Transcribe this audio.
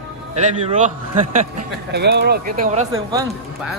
Él es mi bro. Bro, ¿qué te compraste? ¿Un pan? Un pan.